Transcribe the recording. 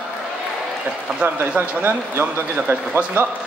네, 감사합니다. 이상 저는 염동기 작가였습니다. 고맙습니다.